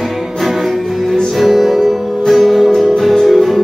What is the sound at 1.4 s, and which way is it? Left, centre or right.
Music, centre.